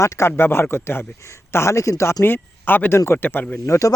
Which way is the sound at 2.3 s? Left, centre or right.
Left.